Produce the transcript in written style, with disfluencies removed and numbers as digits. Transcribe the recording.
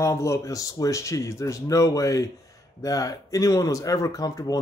Envelope is Swiss cheese. There's no way that anyone was ever comfortable.